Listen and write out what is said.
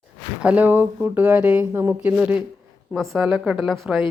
Hello കൂട്ടുകാരെ, നമുക്കിന്നൊരു മസാല കടല ഫ്രൈ.